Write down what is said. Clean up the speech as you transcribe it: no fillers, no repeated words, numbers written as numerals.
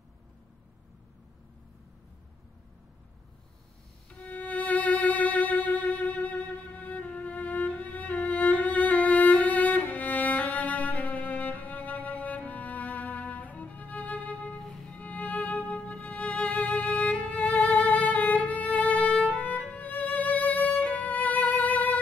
(no speech)